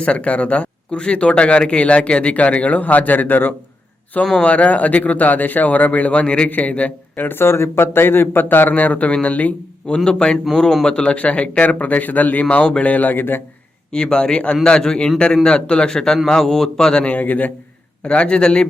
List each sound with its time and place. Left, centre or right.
0.0 s speech: left
4.2 s a man's voice: left
4.5 s speech: left
7.2 s speech: left
8.4 s speech: left
10.0 s a man's voice: centre; by 13.4 s left
13.9 s a man's voice: left
17.0 s speech: left
18.0 s a man's voice: left